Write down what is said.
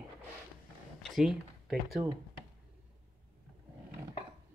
See, back to.